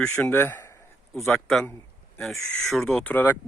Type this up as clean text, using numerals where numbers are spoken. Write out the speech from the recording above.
Yürüyüşümde uzaktan, yani şurada oturarak.